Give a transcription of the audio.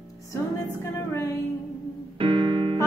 Soon it's gonna rain.